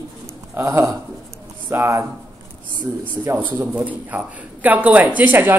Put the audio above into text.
2、3、4，谁叫我出这么多题？好，告各位，接下来就要。